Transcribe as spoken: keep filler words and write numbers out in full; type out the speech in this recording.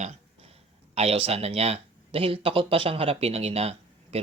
Ayaw sana niya dahil takot pa siyang harapin ang ina. Pero